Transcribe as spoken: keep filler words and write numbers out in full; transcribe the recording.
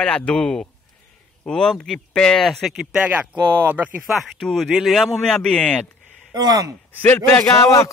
Trabalhador, o homem que pesca, que pega a cobra, que faz tudo, ele ama o meio ambiente. Eu amo. Se ele pegar uma